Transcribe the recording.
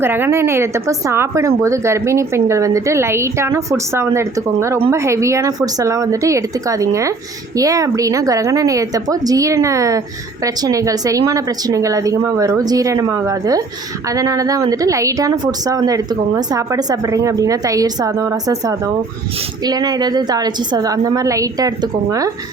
கிரகண நேரத்தப்போ சாப்பிடும்போது கர்ப்பிணி பெண்கள் வந்துட்டு லைட்டான ஃபுட்ஸாக வந்து எடுத்துக்கோங்க. ரொம்ப ஹெவியான ஃபுட்ஸ் எல்லாம் வந்துட்டு எடுத்துக்காதீங்க. ஏன் அப்படின்னா கிரகண நேரத்தப்போ ஜீரண பிரச்சனைகள், செரிமான பிரச்சனைகள் அதிகமாக வரும், ஜீரணமாகாது. அதனால தான் வந்துட்டு லைட்டான ஃபுட்ஸாக வந்து எடுத்துக்கோங்க. சாப்பாடு சாப்பிட்றீங்க அப்படின்னா தயிர் சாதம், ரச சாதம், இல்லைன்னா ஏதாவது தாளிச்ச சாதம் அந்த மாதிரி லைட்டாக எடுத்துக்கோங்க.